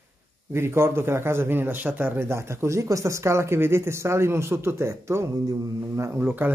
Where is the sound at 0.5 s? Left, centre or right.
Right.